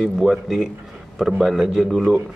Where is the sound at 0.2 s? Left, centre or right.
Centre.